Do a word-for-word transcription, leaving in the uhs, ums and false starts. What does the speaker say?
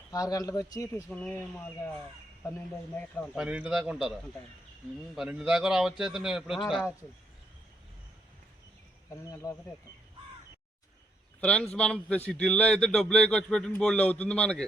ఆరు గంటలకు వచ్చి తీసుకుని మామూలుగా పన్నెండు ఐదు దాకా ఇక్కడ ఉంటాం. పన్నెండు దాకా ఉంటారు. ఉంటాం. ఉమ్, పన్నెండు దాకా రావచ్చు అయితే మేము ఎప్పుడు వచ్చినా. ఆ, రావచ్చు, పన్నెండు గంటల వరకు తీస్తాం. ఫ్రెండ్స్, మనం సిటీల్లో అయితే డబ్బులు అవి ఖర్చు పెట్టిన బోల్డ్ అవుతుంది మనకి.